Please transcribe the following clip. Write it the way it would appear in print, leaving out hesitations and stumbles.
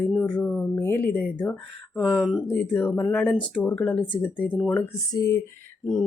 500 ಮೇಲಿದೆ ಇದು. ಇದು ಮಲೆನಾಡಿನ ಸ್ಟೋರ್ಗಳಲ್ಲಿ ಸಿಗುತ್ತೆ. ಇದನ್ನು ಒಣಗಿಸಿ.